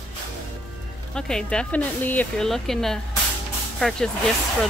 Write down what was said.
Okay, definitely if you're looking to purchase gifts for